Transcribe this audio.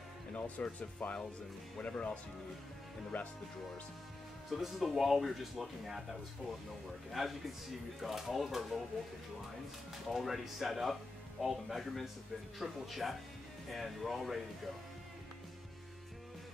and all sorts of files and whatever else you need in the rest of the drawers. So this is the wall we were just looking at that was full of millwork. And as you can see, we've got all of our low voltage lines already set up. All the measurements have been triple checked and we're all ready to go.